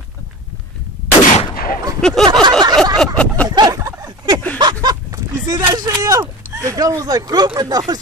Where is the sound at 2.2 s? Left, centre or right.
Right.